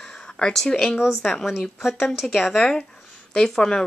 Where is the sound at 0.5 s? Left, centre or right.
Centre.